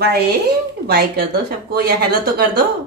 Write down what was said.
Bye bye कर दो सबको, या हेलो तो कर दो।